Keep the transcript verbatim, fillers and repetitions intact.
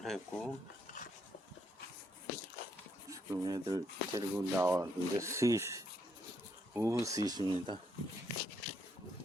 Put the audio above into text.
했고 지금 애들 데리고 나왔는데 세 시, 오후 세 시입니다.